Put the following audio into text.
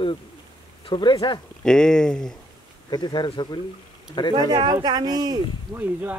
थुप्रै छ। ए कति साह्रो छ कुनि? कहिले आऊ हामी? म हिजो।